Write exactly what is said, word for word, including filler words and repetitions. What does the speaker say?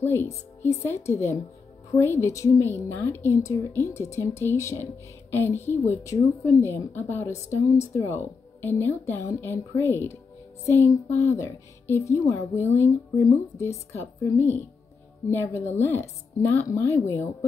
Place, he said to them, "Pray that you may not enter into temptation." And he withdrew from them about a stone's throw, and knelt down and prayed, saying, "Father, if you are willing, remove this cup from me. Nevertheless, not my will, but